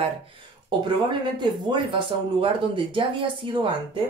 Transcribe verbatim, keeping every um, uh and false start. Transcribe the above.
O probablemente vuelvas a un lugar donde ya habías ido antes.